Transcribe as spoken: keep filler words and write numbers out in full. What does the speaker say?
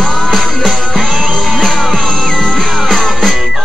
No, no, no.